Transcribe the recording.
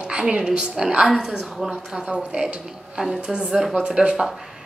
ብጣዕሚ እዩ ድምስጠኒ። ኣነ ተዝኸውን ኣብቲ ናታ ቦታ እየ ድብል፣ ኣነ ተዝዘርፎ ትደርፋ።